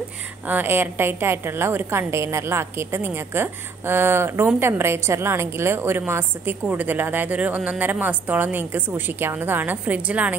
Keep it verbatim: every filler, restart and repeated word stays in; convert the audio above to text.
Air tight ആയിട്ടുള്ള ഒരു കണ്ടെയ്നറിലാക്കിയിട്ട് നിങ്ങൾക്ക് റൂം ടെമ്പറേച്ചറിലാണെങ്കിൽ ഒരു മാസത്തിൽ കൂടുതൽ, അതായത് ഒരു ഒന്നൊന്നര മാസത്തോളം നിങ്ങൾക്ക് സൂക്ഷിക്കാവുന്നതാണ്. ഫ്രിഡ്ജിലാണെങ്കിൽ.